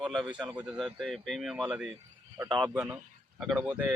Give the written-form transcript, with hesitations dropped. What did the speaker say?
వాళ్ళ విషయానికి వచ్చేసరికి ప్రీమియం వాళ్ళది టాప్ గన్. అక్కడ పోతే.